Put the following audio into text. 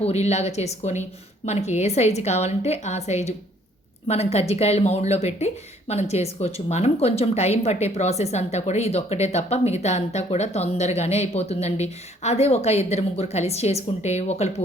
పూరీలాగా చేసుకొని మనకి ఏ సైజు కావాలంటే ఆ సైజు మనం కజ్జికాయలు మౌండ్లో పెట్టి మనం చేసుకోవచ్చు. మనం కొంచెం టైం పట్టే ప్రాసెస్ అంతా కూడా ఇది ఒక్కటే తప్ప మిగతా అంతా కూడా తొందరగానే అయిపోతుందండి. అదే ఒక ఇద్దరు ముగ్గురు కలిసి చేసుకుంటే ఒకరు.